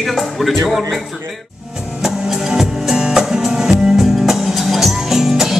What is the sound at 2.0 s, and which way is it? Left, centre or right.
Music, centre.